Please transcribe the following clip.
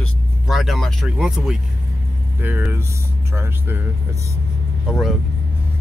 Just ride down my street once a week. There's trash there. It's a rug.